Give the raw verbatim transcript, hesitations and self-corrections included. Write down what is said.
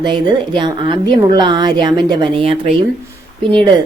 അതായത് ആദ്യമുള്ള ആ രാമന്റെ വനയാത്രയും പിന്നീട്.